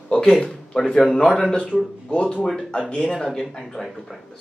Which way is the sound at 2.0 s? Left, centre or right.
Left.